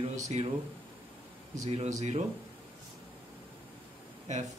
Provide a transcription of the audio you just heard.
0 0 0 F.